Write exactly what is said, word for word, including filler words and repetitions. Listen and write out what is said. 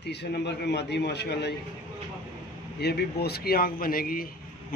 तीसरे नंबर पे मादी माशाल्लाह जी, ये भी बोस की आंख बनेगी।